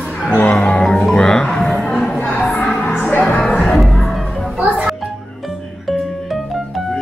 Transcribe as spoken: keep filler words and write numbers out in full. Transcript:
우와, 이거 뭐야?